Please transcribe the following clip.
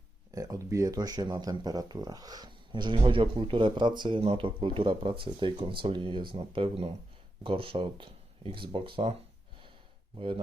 Odbije to się na temperaturach. Jeżeli chodzi o kulturę pracy, no to kultura pracy tej konsoli jest na pewno gorsza od Xboxa, bo jednak